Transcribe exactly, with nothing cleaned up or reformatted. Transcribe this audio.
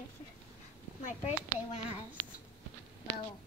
My birthday when I was little.